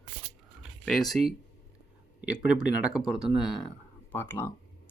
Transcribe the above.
பேசி எப்படி எப்படி நடக்க போகிறதுன்னு பார்க்கலாம்.